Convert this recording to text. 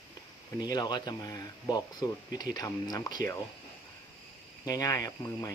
วันนี้เราก็จะมาบอกสูตรวิธีทำน้ำเขียว ง่ายๆครับมือใหม่